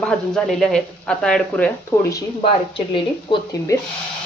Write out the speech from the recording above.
भाजून झालेले आहेत. आता ॲड करूया थोडीशी बारीक चिरलेली कोथिंबीर.